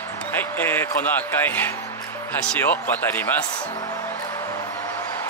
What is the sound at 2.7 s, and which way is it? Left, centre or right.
Speech, centre.